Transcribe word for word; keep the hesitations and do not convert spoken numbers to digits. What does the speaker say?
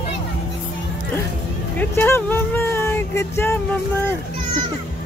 Good job, Mama. Good job, Mama.